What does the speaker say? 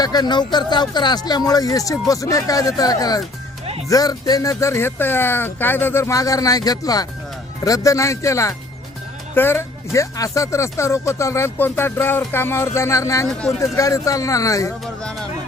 नोकर चावकर असल्यामुळे एसीत बसून हे कायदा तयार करायचा. जर त्याने जर हे कायदा जर माघार नाही घेतला, रद्द नाही केला, तर हे असाच रस्ता रोको चालू राहील. कोणता ड्रायव्हर कामावर जाणार नाही आणि कोणतीच गाडी चालणार नाही.